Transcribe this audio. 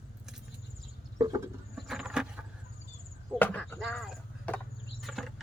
ปลูกผักได้